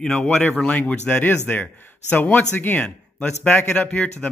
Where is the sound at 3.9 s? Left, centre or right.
Left.